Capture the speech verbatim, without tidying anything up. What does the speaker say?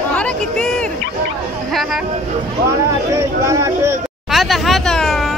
مرة كتير. هذا هذا.